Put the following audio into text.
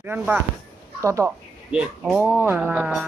Dengan Pak Toto. Nggih. Oh, alah.